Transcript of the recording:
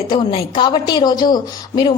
అయితే ఉన్నాయి. కాబట్టి ఈరోజు మీరు